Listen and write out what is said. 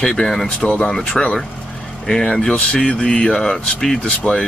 Kband installed on the trailer, and you'll see the speed display.